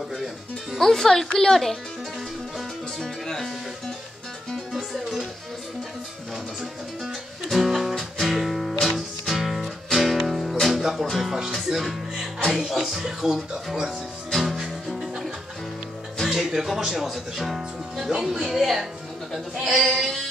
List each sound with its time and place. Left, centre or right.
0.7 s speech: centre
3.0 s speech: centre
4.7 s music: centre
7.4 s speech: centre
8.2 s music: centre
9.3 s music: centre
11.5 s speech: centre
14.3 s music: centre
16.3 s speech: centre